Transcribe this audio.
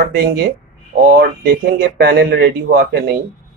देंगे और देखेंगे पैनल रेडी हुआ कि नहीं।